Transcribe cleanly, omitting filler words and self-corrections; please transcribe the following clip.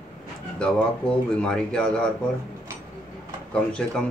दवा को बीमारी के आधार पर कम से कम।